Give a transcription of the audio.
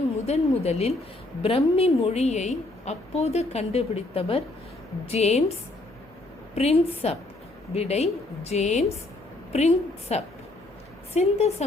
முதன் முதலில் பிரம்மி மொழியை அப்போது கண்டுபிடித்தவர் ஜேம்ஸ் பிரின்சப். விடை ஜேம்ஸ் பிரின்சப். சிந்து.